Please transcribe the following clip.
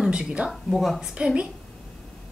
음식이다? 뭐가? 스팸이?